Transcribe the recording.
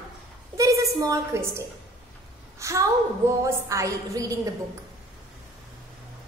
There is a small question. How was I reading the book?